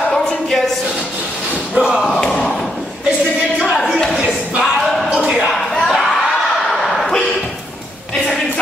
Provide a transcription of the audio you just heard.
Dans une pièce. Oh. Est-ce que quelqu'un a vu la pièce Bal au théâtre? Oui. Et c'est une